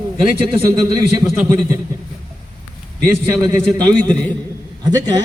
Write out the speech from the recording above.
ಗಣೇಶ ಚತುರ್ಥಿ ಸಂದರ್ಭದಲ್ಲಿ ವಿಷಯ ಪ್ರಸ್ತಾಪ ಮಾಡಿದ್ದೆ. DSP ಸಾಹೇಬ್ರ ಅಧ್ಯಕ್ಷ ತಾವಿದ್ರಿ. ಅದಕ್ಕೆ.